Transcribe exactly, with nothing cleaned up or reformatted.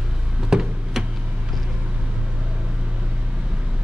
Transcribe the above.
(no speech)